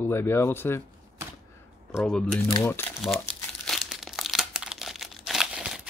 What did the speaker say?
Will they be able to? Probably not, but.